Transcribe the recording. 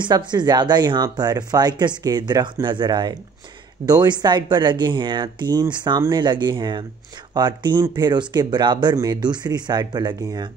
सबसे ज़्यादा यहाँ पर फाइकस के दरख्त नज़र आए। 2 इस साइड पर लगे हैं, 3 सामने लगे हैं और 3 फिर उसके बराबर में दूसरी साइड पर लगे हैं।